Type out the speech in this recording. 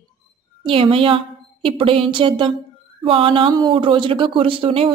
ఏమయ్యా, ఇప్పుడు ఏం చేద్దాం? వాన 3 రోజులుగా కురుస్తూనే.